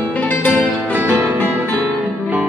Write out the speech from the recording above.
(no speech)